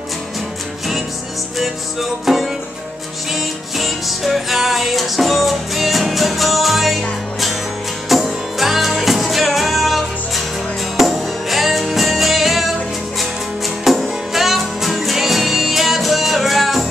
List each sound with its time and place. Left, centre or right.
1.6 s music: centre
13.8 s music: centre